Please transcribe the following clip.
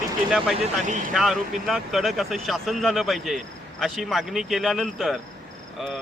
केल्या पाहिजेत आणि ह्या आरोपींना कडक असं शासन झालं पाहिजे अशी मागणी केल्यानंतर.